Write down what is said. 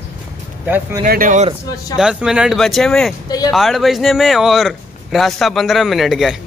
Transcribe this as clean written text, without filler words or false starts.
10 minute है और 10 minute बचे में 8 बजने में और रास्ता 15 मिनट गए।